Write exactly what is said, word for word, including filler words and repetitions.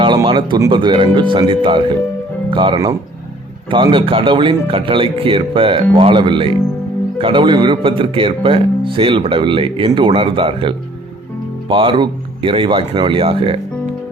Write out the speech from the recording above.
ஏராளமான துன்ப துயரங்கள் சந்தித்தார்கள். காரணம், தாங்கள் கடவுளின் கட்டளைக்கு ஏற்ப வாழவில்லை, கடவுளின் விருப்பத்திற்கு ஏற்ப செயல்படவில்லை என்று உணர்ந்தார்கள். பாரூக் இறைவாக்கின வழியாக.